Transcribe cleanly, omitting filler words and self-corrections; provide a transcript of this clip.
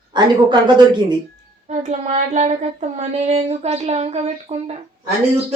అన్ని ఒక కంక దొరికింది. అట్లా మాట్లాడకత్తమ్మా, నేను ఎందుకు అట్లా వంక పెట్టుకుంటా? అన్ని చూస్తే.